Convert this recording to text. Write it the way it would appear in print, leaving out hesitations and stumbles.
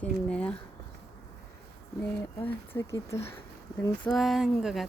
있네요. 네, 와, 저기도 능소한 것 같.